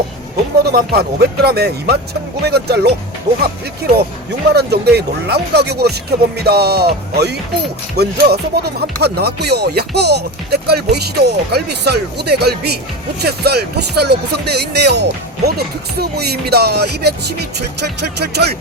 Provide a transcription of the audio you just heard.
돈모둠 한 판 500g에 21,900원짜리로 도합 1kg 6만원 정도의 놀라운 가격으로 시켜봅니다. 어이구, 먼저 소모둠 한 판 나왔고요. 야호! 때깔 보이시죠? 갈비살, 우대갈비, 부채살, 토시살로 구성되어 있네요. 모두 특수 부위입니다. 입에 침이 철철철철철.